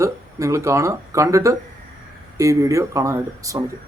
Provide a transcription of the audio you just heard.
നിങ്ങൾ കാണുക, കണ്ടിട്ട് ഈ വീഡിയോ കാണാനായിട്ട് ശ്രമിക്കുക.